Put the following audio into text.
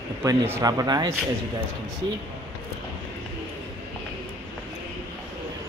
The pin is rubberized, as you guys can see.